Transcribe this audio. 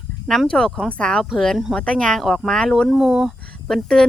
นำโชคของสาวเผินหัวตะยางออกมาลุ้นหมู่เพิ่นตื่น